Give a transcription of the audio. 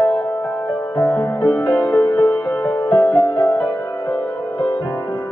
(no speech)